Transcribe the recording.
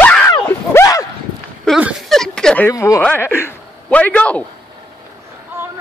Okay, boy. Where you go?